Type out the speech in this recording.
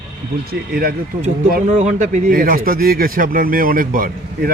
বলছি, এর আগে তো 14-15 ঘন্টা পেরিয়ে গেছে। এই রাস্তা দিয়ে গেছে আপনার মেয়ে অনেকবার। এর।